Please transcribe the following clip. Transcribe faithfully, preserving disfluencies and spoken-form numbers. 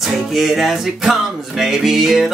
Take it as it comes, maybe it'll.